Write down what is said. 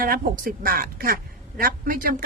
รับ 60 บาทค่ะ รับไม่จำกัด